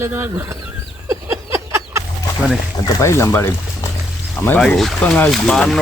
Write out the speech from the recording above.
মানে এত পাইলাম বাড়ি। আমার বহুত পাঙাশ।